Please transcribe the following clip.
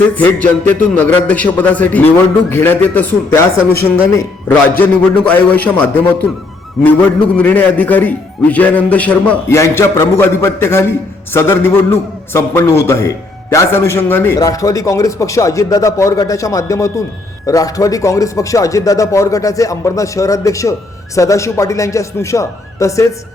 थेट जनतेतून नगराध्यक्ष पदासाठी निवडणूक घेण्यात येत असून त्याच अनुषंगाने राज्य निवडणूक आयोगाच्या माध्यमातून निवडणूक निर्णय अधिकारी विजयानंद शर्मा यांच्या प्रमुख आधिपत्याखाली सदर निवडणूक संपन्न होत आहे. त्याच अनुषंगाने राष्ट्रवादी काँग्रेस पक्ष अजितदादा पवार गटाच्या माध्यमातून राष्ट्रवादी काँग्रेस पक्ष अजितदादा पवार गटाचे अंबरनाथ शहराध्यक्ष सदाशिव पाटील यांच्या स्नुषा तसेच.